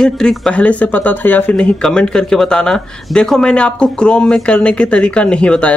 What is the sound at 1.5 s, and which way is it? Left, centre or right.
Speech, centre.